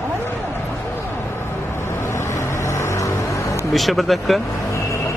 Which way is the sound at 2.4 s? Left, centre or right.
Left.